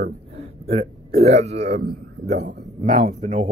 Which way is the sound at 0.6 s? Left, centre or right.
Right.